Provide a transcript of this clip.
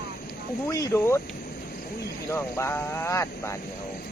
อุ้ยโดด อุ้ยพี่น้องบาดบาดเดียว